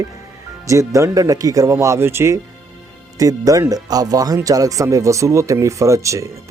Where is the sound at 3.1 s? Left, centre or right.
Right.